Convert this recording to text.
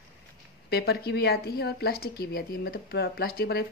Paper की भी आती है और प्लास्टिक की भी आती है। मैं तो प्लास्टिक वाले।